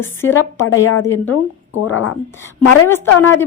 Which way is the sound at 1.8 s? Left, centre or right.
Left.